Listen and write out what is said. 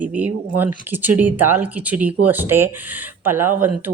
ಒಂದು ಕಿಚಡಿ, ದಾಲ್ ಕಿಚಡಿಗೂ ಅಷ್ಟೇ, ಪಲಾವ್ ಅಂತೂ.